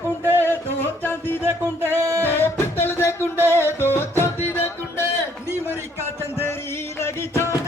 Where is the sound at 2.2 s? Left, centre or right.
Left.